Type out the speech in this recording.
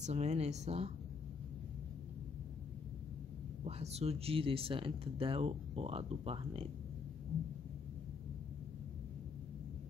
Sameyneysaa, waxaad soo jiidaysaa inta daawo oo aada u baahnayd.